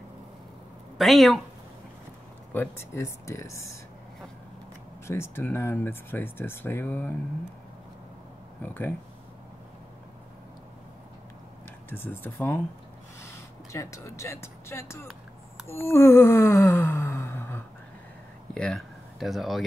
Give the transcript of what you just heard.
Bam! What is this? Please do not misplace this label. Okay. This is the phone. Gentle, gentle, gentle. Ooh. Yeah, that's all.